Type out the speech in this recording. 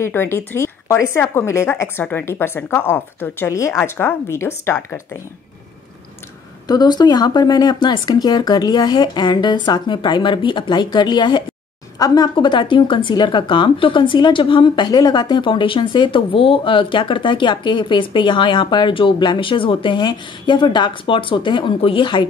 23 और इससे आपको मिलेगा एक्स्ट्रा 20% का ऑफ। तो चलिए आज का वीडियो स्टार्ट करते हैं। तो दोस्तों यहाँ पर मैंने अपना स्किन केयर कर लिया है एंड साथ में प्राइमर भी अप्लाई कर लिया है। अब मैं आपको बताती हूँ कंसीलर का काम। तो कंसीलर जब हम पहले लगाते हैं फाउंडेशन से तो वो क्या करता है कि आपके फेस पे यहाँ पर जो ब्लैमिशेस होते हैं या फिर डार्क स्पॉट्स होते हैं उनको ये हाइड।